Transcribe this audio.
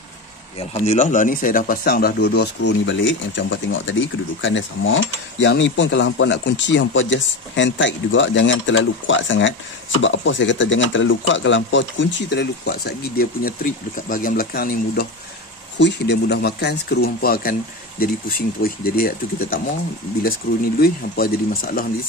Ya, alhamdulillah lah ni saya dah pasang dah dua-dua skru ni balik. Yang macam hampa tengok tadi, kedudukan dia sama. Yang ni pun kalau hampa nak kunci, hampa just hand tight juga, jangan terlalu kuat sangat. Sebab apa saya kata jangan terlalu kuat? Kalau hampa kunci terlalu kuat, satgi dia punya trip dekat bahagian belakang ni mudah hui, dia mudah makan, skru hampa akan jadi pusing terus. Jadi tu kita tak mau bila skru ni lui, hampa jadi masalah ni.